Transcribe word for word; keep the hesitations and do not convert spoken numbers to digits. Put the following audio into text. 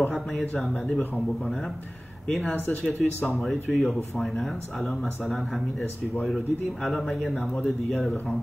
راحت من یه جمع‌بندی بخوام بکنم، این هستش که توی summary توی Yahoo Finance الان مثلا همین SPY رو دیدیم. الان من یه نماد دیگر رو بخوام.